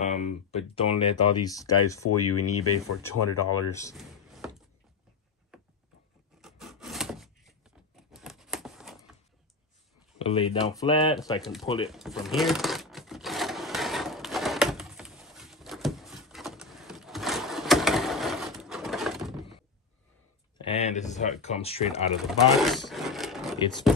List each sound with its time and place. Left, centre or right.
0.0 s speech: centre
2.0 s speech: left
3.7 s a sound: centre
6.4 s wood: centre
10.1 s speech: centre
11.9 s sewing machine: centre
20.5 s a sound: centre
22.6 s speech: centre